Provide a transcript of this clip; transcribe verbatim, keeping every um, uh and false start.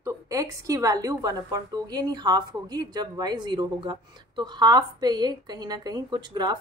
तो x की value one upon two होगी, यानी हाफ होगी जब y zero होगा। तो हाफ पे ये कहीं ना कहीं कुछ ग्राफ।